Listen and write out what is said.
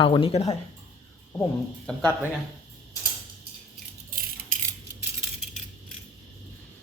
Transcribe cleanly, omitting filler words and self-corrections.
กว่านี้ก็ได้ เพราะผมจำกัดไว้ไง